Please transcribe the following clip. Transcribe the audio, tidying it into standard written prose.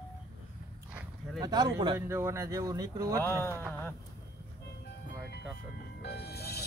આ તારું પડે. જેવું નીકળ્યું હોત ને. વ્હાઈટ કાકડી.